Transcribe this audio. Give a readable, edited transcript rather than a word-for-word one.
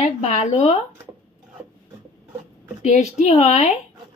ভালো টেস্টি হয়।